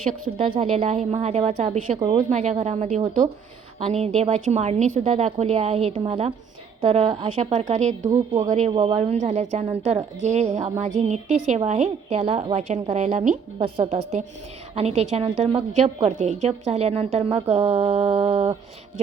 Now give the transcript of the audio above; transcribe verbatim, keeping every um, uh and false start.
अभिषेकसुद्धा झालेला आहे. महादेवाचा अभिषेक रोज माझ्या घरामध्ये होतो आणि देवाची मांडणीसुद्धा दाखवली आहे तुम्हाला. तर अशा प्रकारे धूप वगैरे ववाळून झाल्याच्यानंतर जे माझी नित्यसेवा आहे त्याला वाचन करायला मी बसत असते आणि त्याच्यानंतर मग जप करते. जप झाल्यानंतर मग.